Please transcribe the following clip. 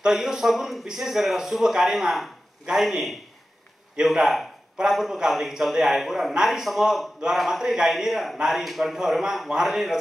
त यो सगुन विशेष गरेर शुभ कार्यमा गाइने एउटा परापूर्वकालदेखि चल्दै आएको र नारी समूहद्वारा मात्रै गाइने र नारी कण्ठहरूमा उहाँहरूले।